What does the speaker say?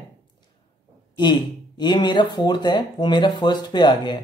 ए मेरा फोर्थ है, वो मेरा फर्स्ट पे आ गया है।